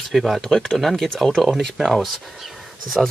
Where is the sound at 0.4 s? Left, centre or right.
Centre.